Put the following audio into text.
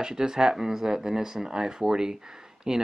It just happens that the Nissan i40,